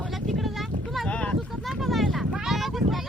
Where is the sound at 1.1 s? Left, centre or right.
Centre.